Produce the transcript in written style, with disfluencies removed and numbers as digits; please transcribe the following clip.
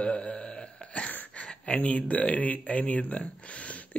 I need.